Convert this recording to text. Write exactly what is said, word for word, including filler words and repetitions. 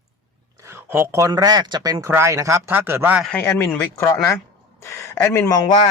หก คนแรกจะเป็นใครนะครับ ถ้าเกิดว่าให้แอดมินวิเคราะห์นะ แอดมินมองว่า